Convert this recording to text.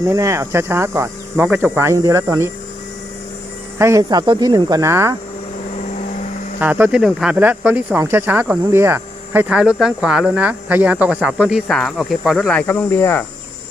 แน่ๆเอาช้าๆก่อน มองกระจกขวาอย่างเดียวแล้วตอนนี้ ให้เห็นเสาต้นที่หนึ่งก่อนนะ ต้นที่หนึ่งผ่านไปแล้ว ต้นที่สองช้าๆก่อนน้องเบียร์ให้ท้ายรถด้านขวาเลยนะทะแยงตรงกับเสาต้นที่สามโอเคปล่อยรถไหลครับน้องเบียร์